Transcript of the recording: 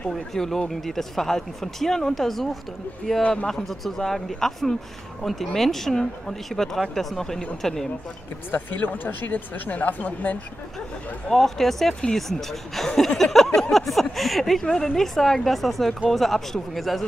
Biologen, die das Verhalten von Tieren untersucht. Und wir machen sozusagen die Affen und die Menschen und ich übertrage das noch in die Unternehmen. Gibt es da viele Unterschiede zwischen den Affen und Menschen? Och, der ist sehr fließend. Ich würde nicht sagen, dass das eine große Abstufung ist. Also